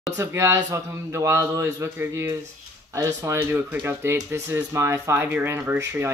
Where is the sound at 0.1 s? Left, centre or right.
Right.